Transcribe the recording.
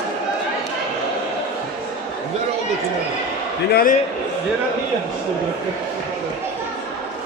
Güzel oldu final. Finali Ceren iyi yapıştırdı.